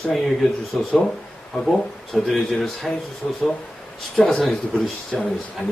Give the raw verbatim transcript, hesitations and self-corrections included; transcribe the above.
불쌍히 여겨주소서 하고 저들의 죄를 사해 주소서. 십자가상에서도 그러시지.